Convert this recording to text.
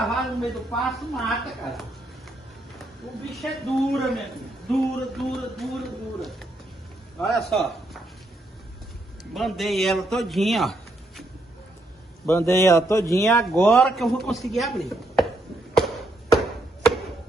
Cavalo no meio do pasto mata, cara. O bicho é dura, meu amigo. Dura, dura, dura, dura. Olha só. Bandei ela todinha, ó. Bandei ela todinha. Agora que eu vou conseguir abrir.